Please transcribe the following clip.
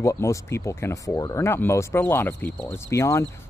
What most people can afford, or not most, but a lot of people. It's beyond